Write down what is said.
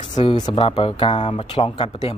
គឺសម្រាប់ការមកឆ្លងកាត់ប្រទេស។